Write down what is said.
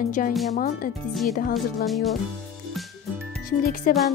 Can Yaman diziye de hazırlanıyor. Şimdilik ise ben.